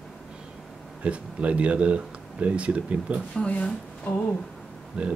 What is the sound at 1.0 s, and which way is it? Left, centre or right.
Speech, right.